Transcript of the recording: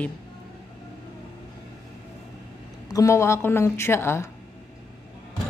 Gumawa ako ng tsaa.